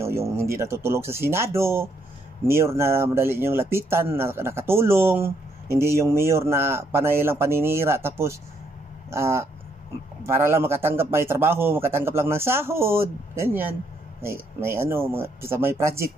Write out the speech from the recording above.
Yung hindi natutulog sa Senado, mayor na madali niyong lapitan, na nakatulong, hindi yung mayor na panay lang paninira tapos para lang makatanggap, may trabaho, makatanggap lang ng sahod, ganyan. May ano, sa may project.